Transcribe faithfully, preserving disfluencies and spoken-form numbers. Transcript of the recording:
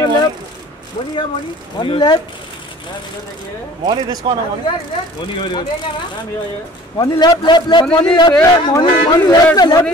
Left. Mouni, Mouni, Mouni left. Mouni this corner, Mouni. Mouni, Mouni left, left, left, Mouni left, Mouni, Mouni left, left.